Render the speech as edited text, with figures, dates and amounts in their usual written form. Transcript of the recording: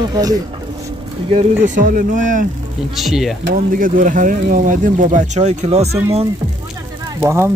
خالی. دیگه روز سال نوه. این چیه؟ ما هم دیگه دور هم آمدیم با بچه های کلاسمون با هم.